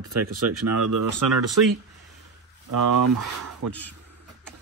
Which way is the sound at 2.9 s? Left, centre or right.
Right.